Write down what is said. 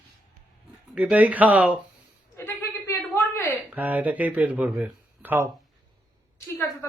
এটাই খাও। এটা খেয়ে কি পেট ভরবে? হ্যাঁ, এটা খেয়েই পেট ভরবে, খাও। ঠিক আছে।